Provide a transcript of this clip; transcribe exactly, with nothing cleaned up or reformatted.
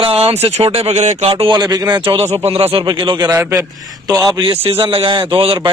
आम से छोटे बकरे काटू वाले बिक रहे हैं चौदह सौ पंद्रह सौ रुपए किलो के रेट पे। तो आप ये सीजन लगाएं दो हजार।